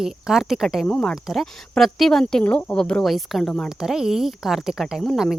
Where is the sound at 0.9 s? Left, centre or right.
Left.